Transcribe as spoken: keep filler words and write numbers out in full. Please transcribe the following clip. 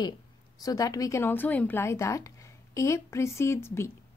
A, so that we can also imply that A precedes B.